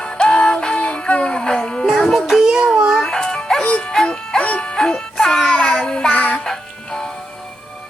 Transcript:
애기 곰은 너무 귀여워. 이꾸 이꾸 잘한다.